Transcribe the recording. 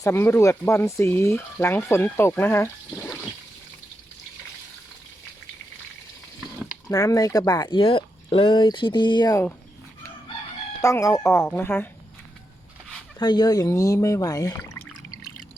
สำรวจบอนสีหลังฝนตกนะคะ น้ำในกระบะเยอะเลยทีเดียว ต้องเอาออกนะคะ ถ้าเยอะอย่างนี้ไม่ไหว